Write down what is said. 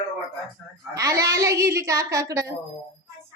आल्या आल्या गेली काकाकडं.